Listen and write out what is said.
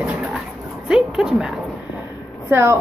Kitchen bath. See? Kitchen bath. So